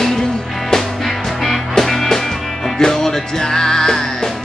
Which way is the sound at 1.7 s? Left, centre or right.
Centre.